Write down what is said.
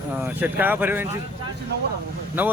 शेट, काय ऑफर आहे यांची? 90.